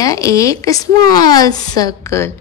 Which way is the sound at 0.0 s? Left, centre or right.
Centre.